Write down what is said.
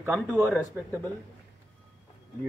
Come to a respectable.